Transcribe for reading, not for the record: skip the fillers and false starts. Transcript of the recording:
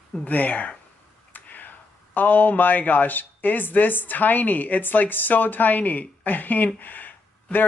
There. Oh my gosh, is this tiny? It's like so tiny. I mean, there